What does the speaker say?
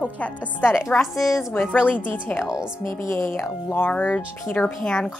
Coquette aesthetic. Dresses with frilly details, maybe a large Peter Pan